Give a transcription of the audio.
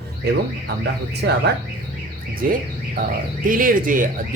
এবং আমরা হচ্ছে আবার যে তেলের যে